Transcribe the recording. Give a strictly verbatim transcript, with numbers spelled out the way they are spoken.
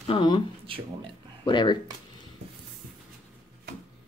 Oh. It's your moment. Whatever.